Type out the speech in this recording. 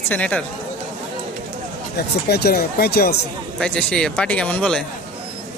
এটার? 185। 85। পাটি কেমন বলে?